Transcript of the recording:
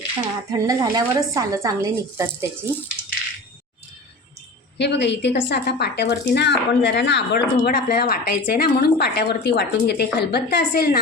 थंड झाल्यावरच सालं चांगले निघतात त्याची. हे बघा, इथे कसं आता पाट्यावरती ना आपण जरा ना आबडधोबड आपल्याला वाटायचं आहे ना, म्हणून पाट्यावरती वाटून घेते. खलबत्ता असेल ना.